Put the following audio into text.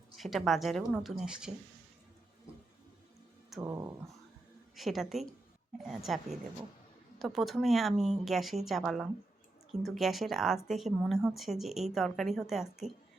সেটা বাজারেও নতুন এসছে, তো সেটাতেই চাপিয়ে দেব। তো প্রথমে আমি গ্যাসে চাপালাম, কিন্তু গ্যাসের আঁচ দেখে মনে হচ্ছে যে এই তরকারি হতে আজকে।